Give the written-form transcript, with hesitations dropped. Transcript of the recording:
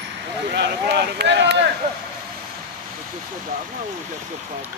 Dobrá, dobrá, dobrá. To se dávno už jako.